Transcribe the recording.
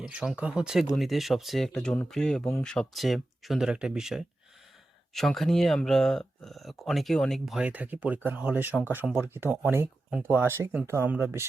সংখ্যা হচ্ছে গণিতের সবচেয়ে একটা জনপ্রিয় এবং সবচেয়ে সুন্দর একটা বিষয়। সংখ্যা নিয়ে আমরা অনেকেই অনেক ভয়ে থাকি। পরীক্ষার হলে সংখ্যা সম্পর্কিত অনেক অঙ্ক আসে, কিন্তু আমরা বেশি।